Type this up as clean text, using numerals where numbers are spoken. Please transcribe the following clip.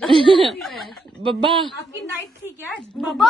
बब्बा। आपकी नाइट थी क्या आज? बब्बा।